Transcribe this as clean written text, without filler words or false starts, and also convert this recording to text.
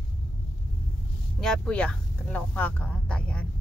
Nia Puia kan lo nghak ang tah hian.